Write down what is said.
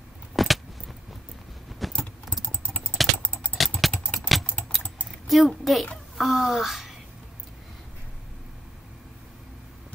Dude, they.